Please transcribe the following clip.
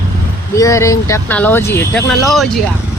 Bearing technology.